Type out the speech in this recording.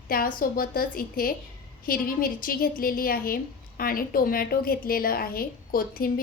त्यासोबतच इथे हिरवी मिरची घेतलेली आहे आणि टोमॅटो घेतलेलं आहे, कोथिंबीर.